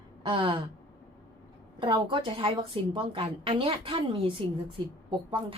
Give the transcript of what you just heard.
เราก็จะใช้วัคซีนป้องกัน อันเนี้ยท่านมีสิ่งศักดิ์สิทธิ์ปกป้อง